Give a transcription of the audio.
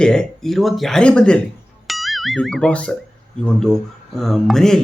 ಇರುವಂಥ ಯಾರೇ ಬಂದಿರಲಿ, big boss ಈ ಒಂದು ಮನೆಯಲ್ಲಿ.